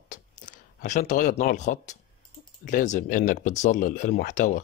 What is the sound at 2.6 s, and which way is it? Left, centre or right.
Speech, left.